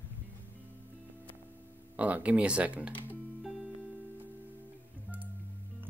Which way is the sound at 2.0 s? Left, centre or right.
Centre.